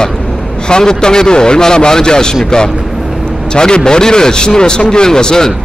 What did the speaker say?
한국 땅에도 얼마나 많은지 아십니까? 자기 머리를 신으로 섬기는 것은